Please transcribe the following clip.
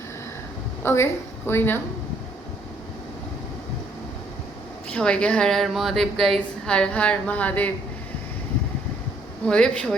ওকে, কই না। সবাইকে হর হর মহাদেব গাইজ, হর হর মহাদেব মহাদেব সবাই।